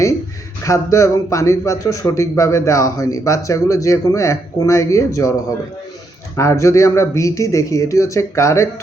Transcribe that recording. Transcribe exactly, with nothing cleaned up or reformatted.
খাদ্য এবং পানির পাত্র সঠিকভাবে দেওয়া হয়নি, বাচ্চাগুলো যে কোনো এক কোনায় গিয়ে জড়ো হবে। আর যদি আমরা বিটি দেখি, এটি হচ্ছে কারেক্ট।